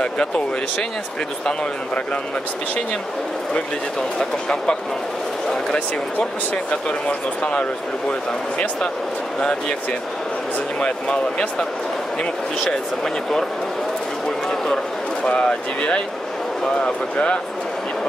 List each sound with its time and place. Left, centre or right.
4.2 s speech: centre
5.7 s speech: left
9.4 s speech: left
10.8 s speech: centre
15.2 s speech: left